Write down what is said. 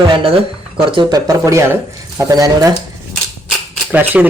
വേണ്ടത് കുറച്ച് പെപ്പർ പൊടിയാണ്. അപ്പോൾ ഞാനിവിടെ ക്രഷ് ചെയ്ത്.